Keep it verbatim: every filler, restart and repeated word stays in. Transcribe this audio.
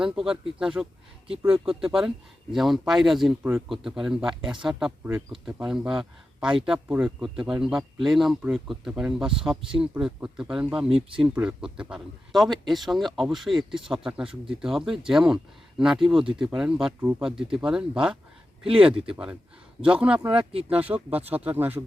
প্রকার কীটনাশক কি প্রয়োগ করতে পারেন, যেমন পাইরাজিন প্রয়োগ করতে পারেন বা অ্যাসাটাপ প্রয়োগ করতে পারেন বা পাইটাপ প্রয়োগ করতে পারেন বা প্লেনাম প্রয়োগ করতে পারেন বা সপসিন প্রয়োগ করতে পারেন বা মিপসিন প্রয়োগ করতে পারেন। তবে এর সঙ্গে অবশ্যই একটি ছত্রাকনাশক দিতে হবে, যেমন নাটিভো দিতে পারেন বা ট্রুপার দিতে পারেন বা ফিলিয়া দিতে পারেন। যখন আপনারা কীটনাশক বা ছত্রাকনাশক।